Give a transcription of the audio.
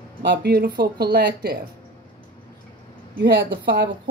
My beautiful collective. You have the Five of